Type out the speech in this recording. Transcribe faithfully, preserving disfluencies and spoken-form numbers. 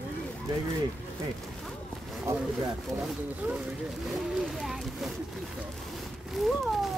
Gregory, hey. Off the grass. Hold on to this right here, okay? Whoa.